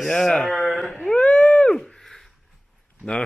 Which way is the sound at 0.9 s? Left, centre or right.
Left.